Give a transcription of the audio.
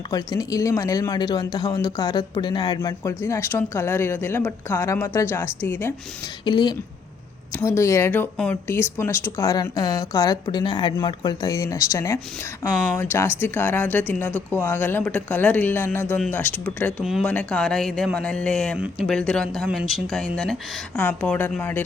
ಮಾಡ್ಕೊಳ್ತೀನಿ. ಇಲ್ಲಿ ಮನೇಲಿ ಮಾಡಿರುವಂತಹ ಒಂದು ಖಾರದ ಪುಡಿನ ಆ್ಯಡ್ ಮಾಡ್ಕೊಳ್ತೀನಿ. ಅಷ್ಟೊಂದು ಕಲರ್ ಇರೋದಿಲ್ಲ, ಬಟ್ ಖಾರ ಮಾತ್ರ ಜಾಸ್ತಿ ಇದೆ. ಇಲ್ಲಿ ಒಂದು 2 ಟೀ ಸ್ಪೂನಷ್ಟು ಖಾರದ ಪುಡಿನ ಆ್ಯಡ್ ಮಾಡ್ಕೊಳ್ತಾ ಇದ್ದೀನಿ ಅಷ್ಟೇ. ಜಾಸ್ತಿ ಖಾರ ಆದರೆ ತಿನ್ನೋದಕ್ಕೂ ಆಗಲ್ಲ, ಬಟ್ ಕಲರ್ ಇಲ್ಲ ಅನ್ನೋದೊಂದು ಅಷ್ಟು ಬಿಟ್ಟರೆ ತುಂಬಾ ಖಾರ ಇದೆ. ಮನೆಯಲ್ಲೇ ಬೆಳೆದಿರುವಂತಹ ಮೆಣಸಿನ್ಕಾಯಿಂದನೇ ಪೌಡರ್ ಮಾಡಿ.